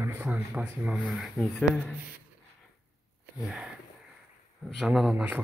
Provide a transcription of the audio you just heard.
Руслан бас имамның несі, жаңадан ашылған.